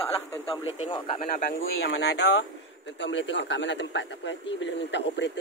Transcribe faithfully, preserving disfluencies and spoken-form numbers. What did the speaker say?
Lah, tuan-tuan boleh tengok kat mana banggui yang mana ada. Tuan-tuan boleh tengok kat mana tempat tak puas hati, boleh minta operator.